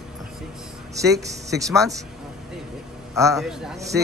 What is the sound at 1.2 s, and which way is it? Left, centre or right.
Speech, centre.